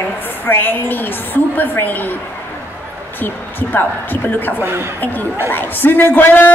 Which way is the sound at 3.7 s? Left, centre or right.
Left.